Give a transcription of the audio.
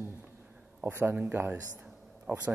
Auf seinen Geist, auf sein